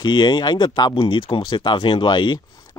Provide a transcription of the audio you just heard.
Aqui, hein? Ainda tá bonito, como você tá vendo aí.